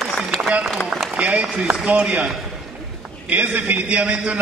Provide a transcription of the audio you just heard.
Sindicato que ha hecho historia, que es definitivamente una